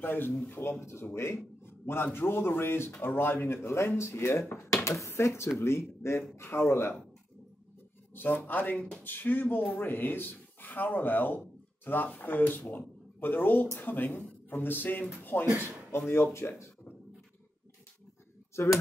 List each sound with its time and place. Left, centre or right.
0.0 s speech: left
1.7 s a sound: left
2.1 s speech: left
8.1 s speech: left
18.6 s speech: left